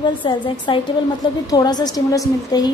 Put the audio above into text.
Sales, excitable मतलब कि थोड़ा सा स्टिमुलस मिलते ही।